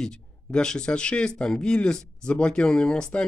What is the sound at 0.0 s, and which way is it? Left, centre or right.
Speech, centre.